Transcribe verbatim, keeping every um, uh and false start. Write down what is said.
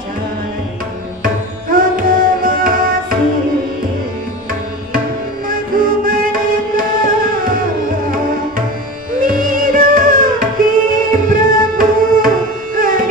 हम वासी मधुबन का, मीरा के प्रभु।